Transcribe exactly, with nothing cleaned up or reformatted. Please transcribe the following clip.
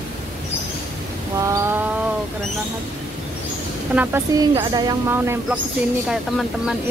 Wow, keren banget. Kenapa sih nggak ada yang mau nemplok ke sini kayak teman-teman?